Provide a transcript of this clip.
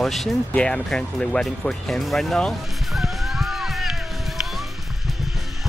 Ocean. Yeah, I'm currently waiting for him right now.